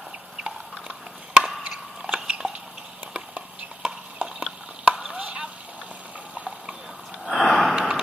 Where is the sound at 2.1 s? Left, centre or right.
Right.